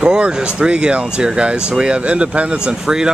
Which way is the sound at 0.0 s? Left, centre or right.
Centre.